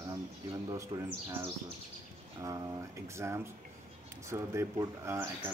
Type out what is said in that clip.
Even though student has exams, so they put.